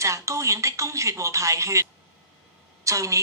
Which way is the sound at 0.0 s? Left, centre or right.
Right.